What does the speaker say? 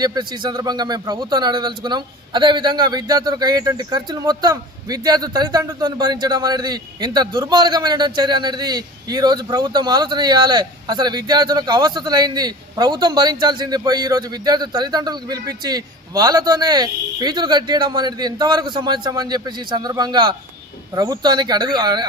చెప్పేసి ఈ సందర్భంగా మేము ప్రభుత్వాన్ని అడగదలుచుకున్నాం. అదేవిధంగా విద్యార్థులకు అయ్యేటువంటి ఖర్చులు మొత్తం విద్యార్థులు తల్లిదండ్రులతో భరించడం అనేది ఎంత దుర్మార్గమైనటువంటి చర్య అనేది ఈ రోజు ప్రభుత్వం ఆలోచన చేయాలి. అసలు విద్యార్థులకు అవస్థలైంది ప్రభుత్వం భరించాల్సింది పోయి ఈ రోజు విద్యార్థుల తల్లిదండ్రులకు పిలిపించి వాళ్ళతోనే ఫీజులు కట్టేయడం అనేది ఎంతవరకు సమాజం అని చెప్పేసి ఈ సందర్భంగా ప్రభుత్వానికి.